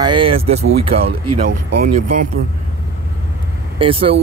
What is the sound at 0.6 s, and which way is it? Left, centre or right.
Speech, right.